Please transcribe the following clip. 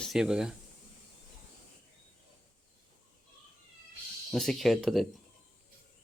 ते बघा, नुसते खेळतात आहेत.